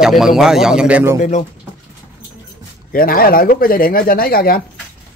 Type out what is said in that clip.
Chồng mừng quá, dọn trong đêm luôn. Kìa nãy lại rút cái dây điện ở trên ấy ra kìa anh.